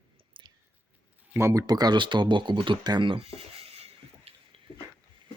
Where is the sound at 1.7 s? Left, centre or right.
Right.